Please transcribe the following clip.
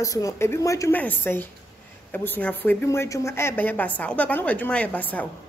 Nso no, ebi mo adwuma ɛsɛe. Abusuafoɔ, ebi mo adwuma ɛrebɛyɛ basaa. Wobɛba na w'adwuma ayɛ basaa o.